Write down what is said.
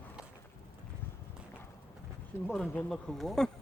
신발은 존나 크고.